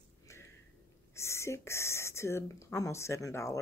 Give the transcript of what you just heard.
$6 to almost $7.